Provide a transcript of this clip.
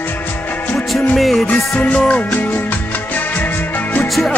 कुछ मेरी सुनो, कुछ।